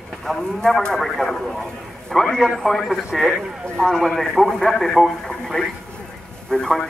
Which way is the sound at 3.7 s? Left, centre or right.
Centre.